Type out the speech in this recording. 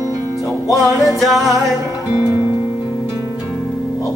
Don't wanna die.